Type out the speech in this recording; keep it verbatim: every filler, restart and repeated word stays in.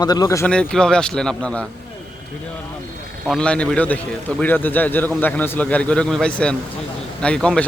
আমাদের লোকেশনে কিভাবে আসলেন আপনারা? অনলাইনে ভিডিও দেখে। তো ভিডিওতে যেরকম দেখানো হয়েছিল গাড়ি ওইরকমই পাইছেন নাকি কম বেশি?